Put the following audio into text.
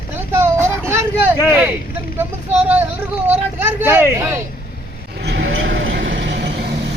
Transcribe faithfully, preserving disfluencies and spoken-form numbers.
ದಲಿತ ಹೋರಾಟಗಾರರಿಗೆ, ಇದನ್ನು ಬೆಂಬಲಿಸುವವರು ಎಲ್ರಿಗೂ ಹೋರಾಟಗಾರರಿಗೆ.